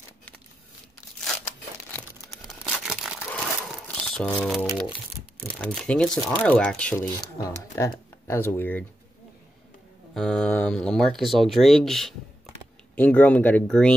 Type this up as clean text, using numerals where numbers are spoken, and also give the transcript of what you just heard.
So, I think it's an auto, actually. Oh, that's weird. LaMarcus Aldridge. Ingram, we got a green.